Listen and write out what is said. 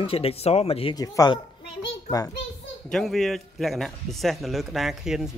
ជាដេកសមួយជាជាហ្វឺតបាទអញ្ចឹងវាលក្ខណៈពិសេសនៅលើក្តារខៀន។